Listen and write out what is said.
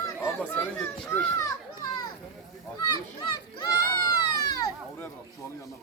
Abla senin 75. 60. Oraya bırak, çuvalın yanına.